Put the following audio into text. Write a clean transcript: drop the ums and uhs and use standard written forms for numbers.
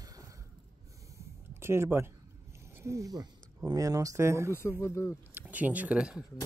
5 bani. 5 bani. 1905, cred.